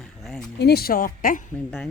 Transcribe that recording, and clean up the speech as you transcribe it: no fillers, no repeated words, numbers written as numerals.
ഇനി ഷോർട്ട്. മിണ്ടാൻ.